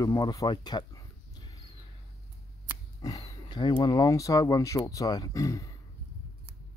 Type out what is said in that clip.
A modified cut. Okay, one long side, one short side.